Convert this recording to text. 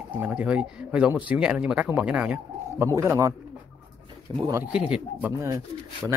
Nhưng mà nó chỉ hơi hơi giống một xíu nhẹ thôi, nhưng mà cắt không bỏ như nào nhé. Bấm mũi rất là ngon. Cái mũi của nó thì khít khít, bấm.